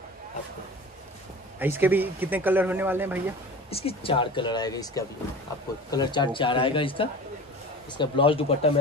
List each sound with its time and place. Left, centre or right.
1.6 s speech: centre
3.7 s speech: centre